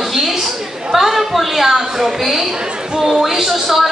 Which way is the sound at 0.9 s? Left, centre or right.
Centre.